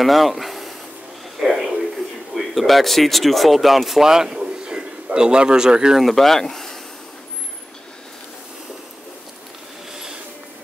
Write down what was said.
And out. The back seats do fold down flat. The levers are here in the back.